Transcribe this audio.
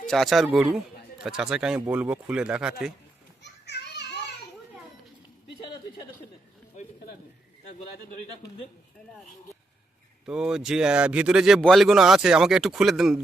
চাচার গরু, তা চাচাকে আমি বলবো খুলে দেখাতে। তো যে ভিতরে যে বলগুলো আছে আমাকে একটু খুলে।